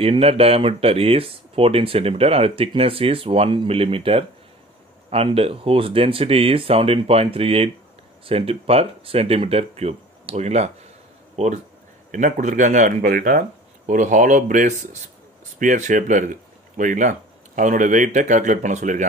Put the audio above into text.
Inner diameter is 14 centimeter and thickness is 1 millimeter and whose density is 17.38 per centimeter cube. ஓகேங்களா? ஒரு என்ன கொடுத்துருக்காங்க அப்படின்னு பார்த்தீங்கன்னா, ஒரு hollow brace sphere ஷேப்பில் இருக்குது. ஓகேங்களா? அதனோட வெயிட்டை கால்குலேட் பண்ண சொல்லியிருக்காங்க.